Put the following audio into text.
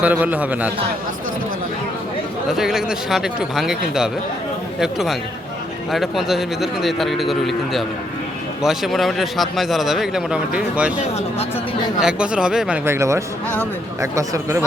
একবারে বললে হবে না। আচ্ছা আচ্ছা, এগুলো কিন্তু 60 একটু ভাঙে কিনতে হবে, একটু ভাঙে। আর এটা 50-এর ভিতর কিন্তু এই টার্গেটে গরুগুলি কিনতে হবে। বয়সে মোটামুটি 7 মাস ধরা যাবে এগুলো, মোটামুটি বয়স 1 বছর হবে। মানে ভাই এগুলো বয়স 1 বছর করে।